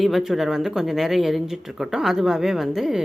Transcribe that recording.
தீபச்சுடர் வந்து கொஞ்சம் நேரம் எரிஞ்சிட்ருக்கட்டும். அதுவாகவே வந்து